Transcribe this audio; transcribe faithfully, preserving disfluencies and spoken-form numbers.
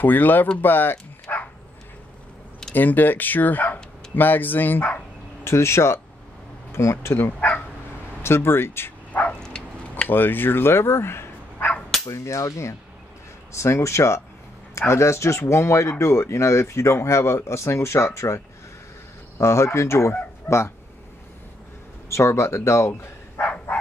Pull your lever back, index your magazine to the shot point, to the to the breech. Close your lever, boom you out again. Single shot. Uh, that's just one way to do it, you know, if you don't have a, a single shot tray. I uh, hope you enjoy. Bye. Sorry about the dog.